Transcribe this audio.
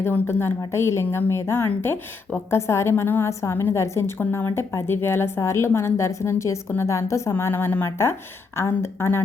ఉంటుందన్నమాట ఈ లింగం మీద. అంటే ఒక్కసారి మనం ఆ స్వామిని దర్శించుకున్నామంటే 10,000 సార్లు మనం దర్శనం చేసుకున్న దాంతో సమానం అనమాట అని.